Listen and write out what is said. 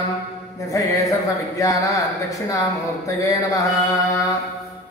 निधये सर्वविद्यानां दक्षिणामूर्तये नमः।